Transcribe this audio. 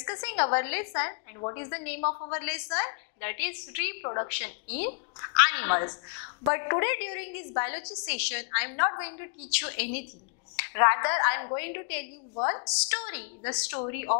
Discussing our lesson, and what is the name of our lesson? That is reproduction in animals. But today during this biology session, I am not going to teach you anything. Rather, I am going to tell you one story, the story of